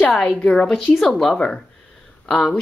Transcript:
Shy girl, but she's a lover.